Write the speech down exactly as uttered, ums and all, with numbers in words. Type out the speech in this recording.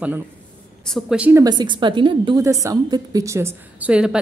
பண்ணணும். So question number six பார்த்தீங்கன்னா, do the sum with pictures. So இதில்.